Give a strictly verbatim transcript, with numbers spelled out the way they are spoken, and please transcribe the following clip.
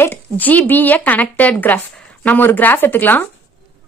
Let G be a connected graph. நம்ம ஒரு graph எடுத்துக்கலாம்.